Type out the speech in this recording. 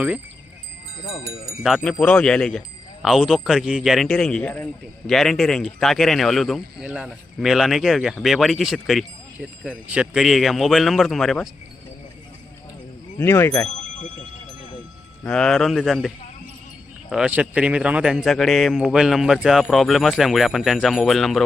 अभी दांत में पूरा हो गया क्या? आऊ तो कर की गारंटी रहेंगी क्या? गारंटी. गारंटी रहेंगी. कहाँ के रहने वाले हो तुम? मेलाना. मेलाने के हो क्या? व्यापारी की शेतकरी? शेतकरी. शेतकरी है क्या? मोबाईल नंबर तुम्हारे पास नहीं होय काय? रोंदे जाणते. शेतकरी मित्रांनो, त्यांच्याकडे मोबाईल नंबरचा प्रॉब्लेम असल्यामुळे आपण त्यांचा मोबाईल नंबर.